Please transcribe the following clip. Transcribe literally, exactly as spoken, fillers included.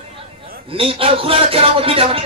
Ni alquran karamo bidaŋ.